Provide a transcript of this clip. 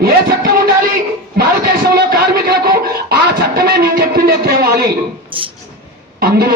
ఏ చట్టం ఉండాలి భారతదేశంలో కార్మికులకు? ఆ చట్టమే నేను చెప్పిందే తేవాలి. అందులో.